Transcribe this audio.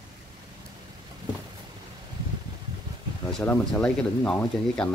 Rồi sau đó mình sẽ lấy cái đỉnh ngọn ở trên cái cành.